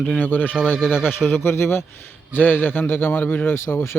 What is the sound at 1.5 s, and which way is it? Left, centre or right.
Speech, left.